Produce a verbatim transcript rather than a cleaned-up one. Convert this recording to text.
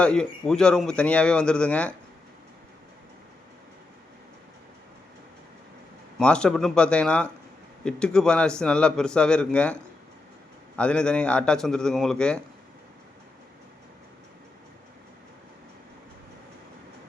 Pooja room தனியாகவே வந்துடுதுங்க. Master bedroom பார்த்தீங்கன்னா எட்டுக்கு பதினாறு நல்லா பெருசாகவே இருக்குங்க. அதுலேயும் தனி அட்டாச் வந்துடுதுங்க உங்களுக்கு.